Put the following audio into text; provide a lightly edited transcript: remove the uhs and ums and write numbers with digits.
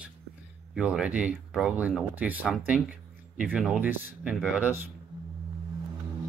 You already probably notice something if you notice inverters.